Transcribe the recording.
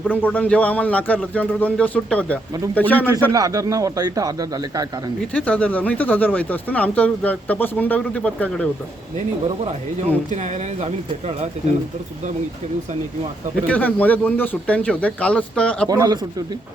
Supreme कोर्टाने जेव्हा आम्हाला नाकारलं, त्याच्यानंतर 2 दिवस सुट्ट्या होत्या. मग तुम्ही पोलीस त्याच्यानंतर स्टेशनला हजर न होता इथं हजर झाले, काय कारण आहे? इथेच हजर झालो, इथेच हजर व्हायचं असतं ना. आमचा तपास गुंडाविरोधी पथकाकडे होता. नाही नाही, बरोबर आहे. जेव्हा उच्च न्यायालयाने जामीन फेटाळला, त्याच्यानंतर सुद्धा मग इतक्या दिवसांनी किंवा आतापर्यंत? इतके मध्ये 2 दिवस सुट्ट्यांचे होते. कालच तर कोणाला सुट्टी होती?